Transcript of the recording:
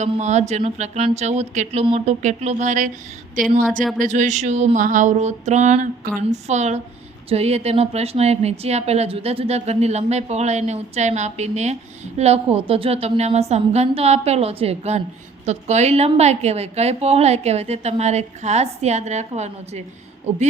ગમ્મત, જેનું પ્રકરણ 14, કેટલું મોટું કેટલું ભારે, તેનું આજે આપણે જોઈશું. મહાવરો 3, ઘનફળ. જોઈએ તેનો પ્રશ્ન 1, નીચે આપેલા જુદા જુદા ઘનની લંબાઈ, પહોળાઈ અને ઊંચાઈ માપીને લખો. તો જો તમને આમાં સમઘન તો આપેલો છે ઘન, તો કઈ લંબાઈ કહેવાય, કઈ પહોળાઈ કહેવાય તે તમારે ખાસ યાદ રાખવાનું છે. ઊભી.